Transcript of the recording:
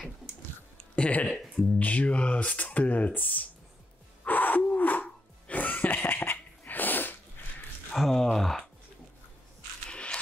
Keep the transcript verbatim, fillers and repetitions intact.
It just fits. Ah.